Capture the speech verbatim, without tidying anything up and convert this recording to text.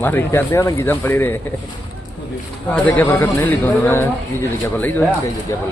મારી રિક્ષા દેવા ને ગીજામ પડી રે. આ જગ્યા પર કટ નહીં લીધો, હવે બીજી જગ્યા પર લઈ જાઉં. કઈ જગ્યા પર?